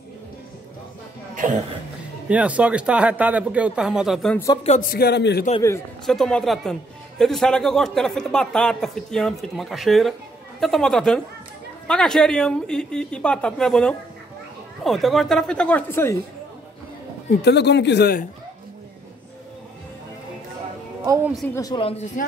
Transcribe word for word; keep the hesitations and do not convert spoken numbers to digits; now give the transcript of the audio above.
Minha sogra está arretada porque eu estava maltratando, só porque eu disse que era minha gente, às vezes, se eu estou maltratando. Eu disse a ela que eu gosto dela feita batata, feita inhame, feita macaxeira. Eu estou maltratando. Macaxeira, inhame e, e, e batata, não é bom não? Pronto, eu gosto dela feita, eu gosto disso aí. Entenda como quiser. Ó, o homem se enganchou lá, disse assim,